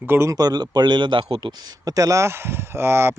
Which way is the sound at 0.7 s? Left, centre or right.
Right.